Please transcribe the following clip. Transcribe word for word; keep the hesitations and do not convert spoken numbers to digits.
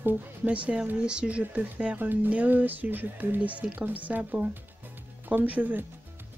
Pour me servir, si je peux faire un nœud, si je peux laisser comme ça, bon, comme je veux.